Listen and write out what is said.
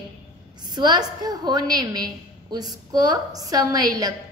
स्वस्थ होने में उसको समय लगता।